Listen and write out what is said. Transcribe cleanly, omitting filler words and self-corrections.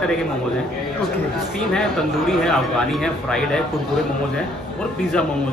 तरह के मोमोज हैं। स्टीम है, तंदूरी है, अफगानी है, फ्राइड है, कुरकुरे मोमोज है और पिज़्ज़ा मोमोज।